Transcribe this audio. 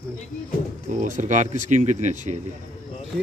तो सरकार की स्कीम कितनी अच्छी है जी?